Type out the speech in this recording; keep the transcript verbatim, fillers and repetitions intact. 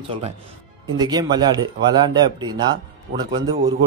சொல்கிறேன். இந்த கேம் விளையாடு, விளையாண்ட அப்படின்னா உனக்கு வந்து ஒரு கோடி.